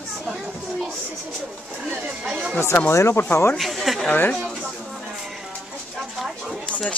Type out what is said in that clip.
Nuestra modelo, por favor. A ver.